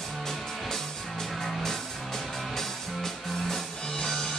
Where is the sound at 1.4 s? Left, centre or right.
Centre.